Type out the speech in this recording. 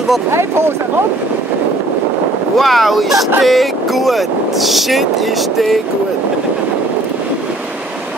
Hey, Pose, komm! Wow, ist der gut! Shit, ist der gut!